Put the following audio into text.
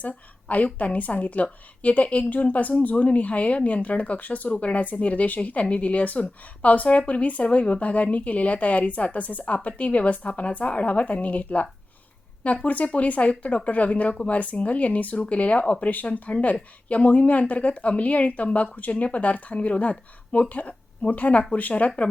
आयुक्तांनी सांगितलं. येत्या 1 जूनपासून झोननिहाय नियंत्रण कक्ष सुरू करण्याचे निर्देशही त्यांनी दिले असून पावसाळ्यापूर्वी सर्व विभागांनी केलेल्या तयारीचा तसेच आपत्ती व्यवस्थापनाचा आढावा त्यांनी घेतला. नागपूरचे पोलीस आयुक्त डॉक्टर रवींद्र कुमार सिंगल यांनी सुरू केलेल्या ऑपरेशन थंडर या मोहिमेअंतर्गत अंमली आणि तंबाखूजन्य पदार्थांविरोधात मोठ्या मोठ्या नागपूर शहरात.